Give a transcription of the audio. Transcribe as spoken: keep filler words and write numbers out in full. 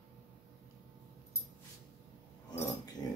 Hold on, can you?